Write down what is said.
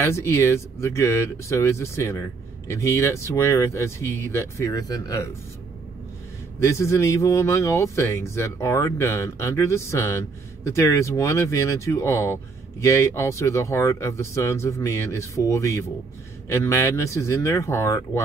As is the good, so is the sinner, and he that sweareth as he that feareth an oath. This is an evil among all things that are done under the sun, that there is one event unto all. Yea, also the heart of the sons of men is full of evil, and madness is in their heart.